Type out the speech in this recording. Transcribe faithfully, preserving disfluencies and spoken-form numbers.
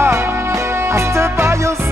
I stood by your